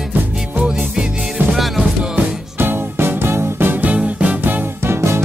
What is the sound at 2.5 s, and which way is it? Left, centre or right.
Music, right.